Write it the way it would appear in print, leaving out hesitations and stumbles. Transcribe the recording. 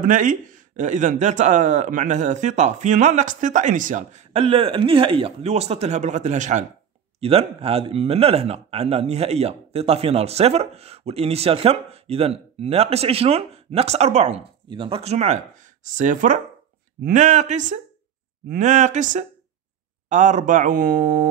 أبنائي؟ إذا دلتا معناها thêta finale ناقص thêta initiale. النهائية اللي وصلت لها بلغت لها شحال؟ إذا هذه من لهنا عندنا النهائية thêta finale صفر وال initiale كم؟ إذا ناقص 20 ناقص 40. إذا ركزوا معايا، صفر ناقص 40.